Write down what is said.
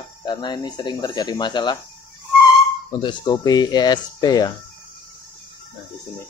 karena ini sering terjadi masalah untuk Scoopy ESP ya. Nah, di sini.